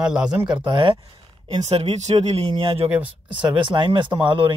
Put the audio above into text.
लाजिम करता है। In servizio di linea, जो कि सर्विस लाइन में इस्तेमाल हो रही।